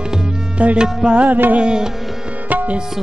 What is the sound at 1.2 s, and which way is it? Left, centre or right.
Music, right.